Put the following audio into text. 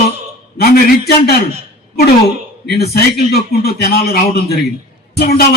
నన్ను రిచ్ అంటారు. ఇప్పుడు నేను సైకిల్ తొక్కుంటూ తెనాలి రావడం జరిగింది.